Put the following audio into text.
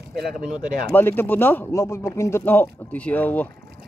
Pila ka minuto diha? Balik na po na. Mao po pagpindot na ho. Ati si Awa.